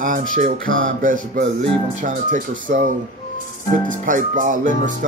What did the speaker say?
I'm Shao Kahn, best believe I'm trying to take her soul. Put this pipe all in her stomach.